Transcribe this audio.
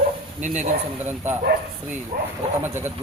ನಿನ್ನೆ ದಿವಸ ನಡೆದಂಥ ಶ್ರೀ ಪ್ರಥಮ ಜಗದ್ಗುರು.